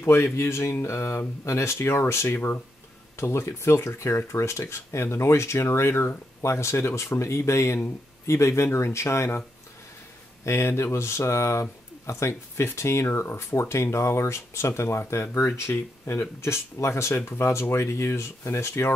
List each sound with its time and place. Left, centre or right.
0.0 s speech: left
3.2 s speech: left
7.2 s speech: left
10.4 s speech: left